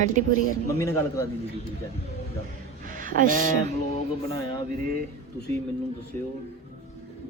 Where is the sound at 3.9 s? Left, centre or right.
Centre.